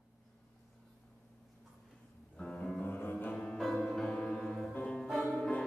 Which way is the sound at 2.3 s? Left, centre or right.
Centre.